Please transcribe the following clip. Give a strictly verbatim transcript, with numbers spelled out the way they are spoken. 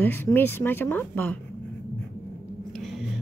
Miss macam apa?